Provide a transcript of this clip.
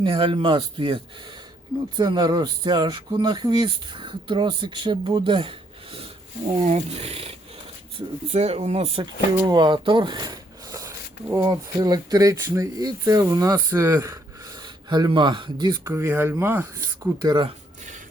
Гальма стоять. Ну, це на розтяжку, на хвіст, тросик ще буде. От. Це у нас активатор. От, електричний. І це у нас гальма, дискові гальма скутера.